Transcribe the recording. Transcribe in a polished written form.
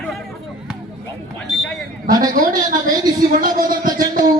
ತಡೆಗೋಡೆಯನ್ನ ಭೇದಿಸಿ ಒಳಗೋದಂತ ಚೆಂಡು.